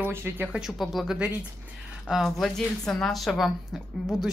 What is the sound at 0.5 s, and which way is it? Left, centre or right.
A woman's voice, centre.